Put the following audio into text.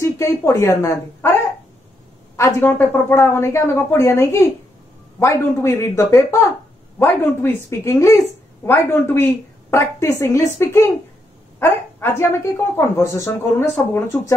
କେହି ପଢିବାର ନାହାନ୍ତି। ଆରେ, ଆଜି କଣ ପେପର ପଢା ହବନି କି? ଆମେ କଣ ପଢିବା ନାହିଁ କି? Why don't we read the paper? Why don't we speak English? Why don't we practice English speaking? ଆରେ, ଆଜି ଆମେ କେହି କଣ କନଭରସେସନ କରୁନେ? ସବୁ କଣ ଚୁପଚାପ?